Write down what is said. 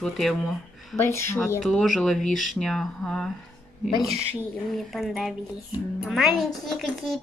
Вот я ему большие. Отложила вишня. Ага. Большие мне понравились. А маленькие какие-то.